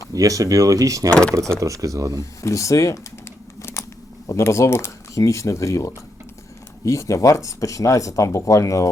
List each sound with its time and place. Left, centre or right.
0.1 s speech: right
1.1 s speech: centre
1.4 s speech: right
2.4 s crumpling: left
4.3 s speech: left